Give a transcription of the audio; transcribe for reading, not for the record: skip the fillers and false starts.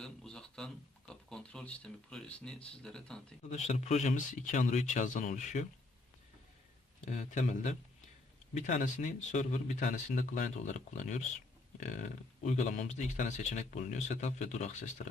Uzaktan kapı kontrol sistemi projesini sizlere tanıtayım. Arkadaşlar, projemiz iki Android cihazdan oluşuyor. Temelde bir tanesini server, bir tanesini de client olarak kullanıyoruz. Uygulamamızda iki tane seçenek bulunuyor. Setup ve Door Access.